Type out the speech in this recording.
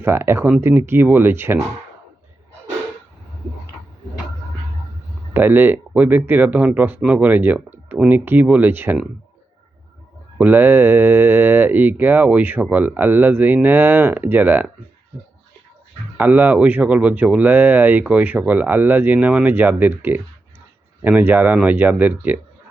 এখন তিনি কি বলেছেন? তাইলে ওই ব্যক্তিরা তখন প্রশ্ন করে যে উনি কি বলেছেন। উলাইকা ওই সকল, আল্লাযিনা যারা, আল্লাহ ওই সকল বলছে, উলাইকা ওই সকল, আল্লাযিনা মানে যাদেরকে, এনে যারা নয় যাদেরকে।